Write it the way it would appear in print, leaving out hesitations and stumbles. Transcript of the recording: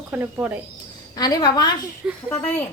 ওখানে পরে। আরে বাবা, তাড়াতাড়ি।